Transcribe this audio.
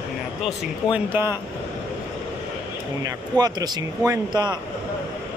Una 250, una 450.